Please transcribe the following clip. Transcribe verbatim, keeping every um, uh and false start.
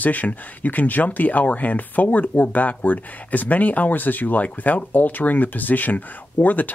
Position, you can jump the hour hand forward or backward as many hours as you like without altering the position or the